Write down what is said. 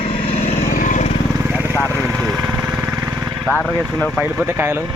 లేదా ట్రాక్టర్ పిలిచి ట్రాక్టర్ వేసుకున్నప్పుడు పగిలిపోతే కాయలు.